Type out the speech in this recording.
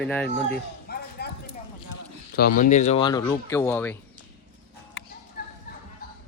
નારાયણ મંદિર. તો આ મંદિર જોવાનું લુક કેવું આવે.